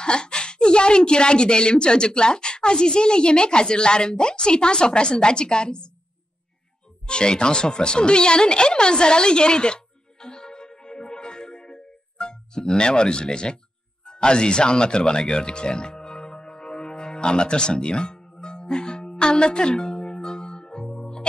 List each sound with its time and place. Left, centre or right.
0.0 s a woman's voice: left
7.1 s a sound: left
14.0 s speech: left
16.8 s music: left